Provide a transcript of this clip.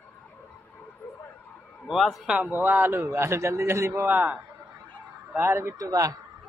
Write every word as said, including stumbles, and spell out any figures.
बोआ बोआ आलू आलू जल्दी जल्दी बोआ। बाहर बिट्टू बा।